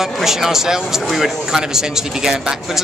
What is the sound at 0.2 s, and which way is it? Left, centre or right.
A man's voice, centre.